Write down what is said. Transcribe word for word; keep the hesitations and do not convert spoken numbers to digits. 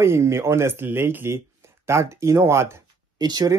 Me honestly lately that, you know what, it shouldn't.